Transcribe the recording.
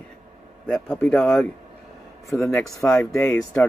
That puppy dog, for the next 5 days, started.